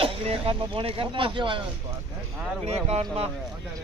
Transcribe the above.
49માં બોણી કરતા. 49માં.